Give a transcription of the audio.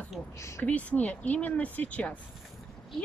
К весне, именно сейчас.